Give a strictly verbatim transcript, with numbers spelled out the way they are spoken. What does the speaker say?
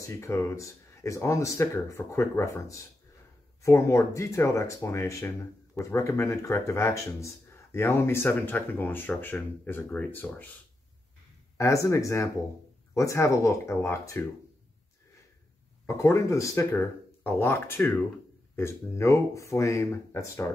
C codes is on the sticker for quick reference. For a more detailed explanation with recommended corrective actions, the L M E seven technical instruction is a great source. As an example, let's have a look at lock two. According to the sticker, a lock two is no flame at start.